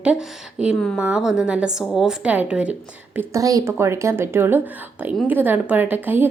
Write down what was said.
ഈ മാവൊന്ന് നല്ല സോഫ്റ്റായിട്ട് വരും. അപ്പം ഇത്രയേ ഇപ്പോൾ കുഴയ്ക്കാൻ പറ്റുള്ളൂ. ഭയങ്കര തണുപ്പായിട്ട് കൈ.